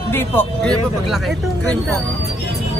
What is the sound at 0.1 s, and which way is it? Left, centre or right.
Speech, centre.